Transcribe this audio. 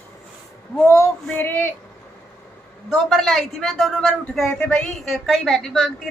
वो मेरे दो बार लाई थी मैं, दोनों बार उठ गए थे भाई। कई बहनें मांगती।